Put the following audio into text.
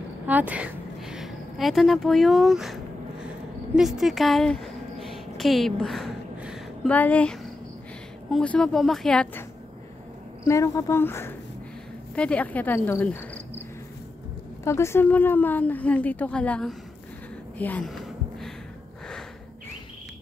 At eto na po yung mystical cave. Bale, kung gusto mo po umakyat, meron ka pang pwede akyatan doon. Pag gusto mo naman, nandito ka lang. Yan.